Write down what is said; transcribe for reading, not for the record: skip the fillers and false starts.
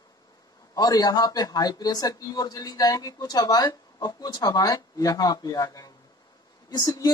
और यहाँ पे हाई प्रेशर की ओर चली जाएंगी कुछ हवाएं और कुछ हवाएं यहाँ पे आ जाएंगी। इसलिए।